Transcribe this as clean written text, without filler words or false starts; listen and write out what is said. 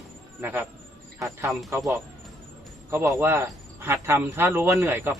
นะครับ หัดทำเขาบอกว่าหัดทำถ้ารู้ว่าเหนื่อยก็